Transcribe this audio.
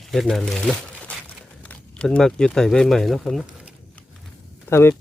เห็ดหน้าแหล่เนาะ เพิ่นมักอยู่ใต้ใบไม้เนาะครับเนาะ ถ้าไม่